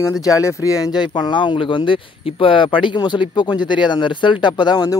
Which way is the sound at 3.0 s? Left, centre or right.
Left.